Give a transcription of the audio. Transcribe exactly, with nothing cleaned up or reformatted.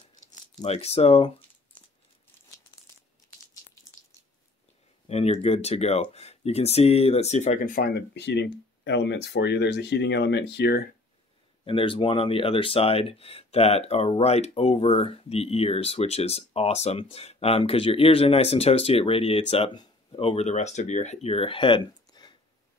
like so, and you're good to go. You can see, let's see if I can find the heating elements for you. There's a heating element here, and there's one on the other side that are right over the ears, which is awesome, um, 'cause your ears are nice and toasty. It radiates up over the rest of your, your head.